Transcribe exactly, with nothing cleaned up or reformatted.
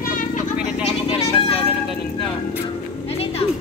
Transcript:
Pag pinadya ka mo ganun, tapos gaganon-ganon ka. Ganito.